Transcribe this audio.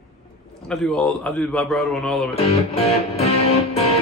I do vibrato on all of it.